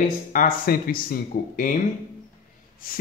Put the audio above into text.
A105M.